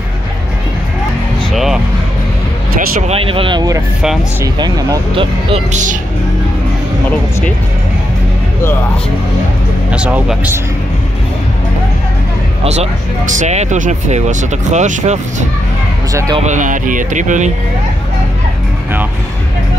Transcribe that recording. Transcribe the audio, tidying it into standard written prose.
So. Testen wir eine von den huren fancy Hängematten. Ups. Mal schauen, ob es geht. Also halbwegs. Also, sehen tust du nicht viel. Also, da hörst du vielleicht. Aber es hat ja oben dann die Tribüne. Ja.